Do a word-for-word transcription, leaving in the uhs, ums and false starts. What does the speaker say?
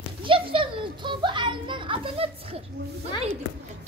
Jefferson topu əlindən atanda çıxır. Bu dedi.